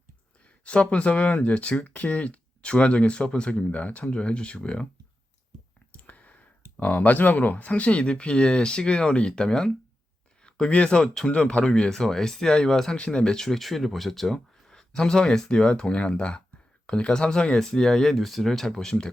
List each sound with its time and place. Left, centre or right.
0.6 s speech: left
6.0 s speech: left; by 11.3 s centre
11.3 s speech: left